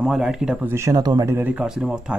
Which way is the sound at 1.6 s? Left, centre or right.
Centre.